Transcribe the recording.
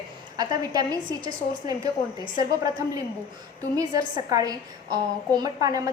आता व्हिटॅमिन सीचे सोर्स नेमके कोणते? सर्वप्रथम लिंबू. तुम्ही जर सकाळी कोमट पाण्यामध्ये